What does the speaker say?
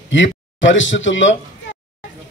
ఈ పరిస్థితుల్లో.